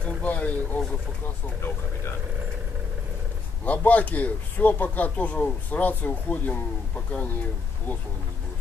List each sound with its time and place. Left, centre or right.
0.0 s a sound: centre
1.2 s speech: left
3.6 s speech: centre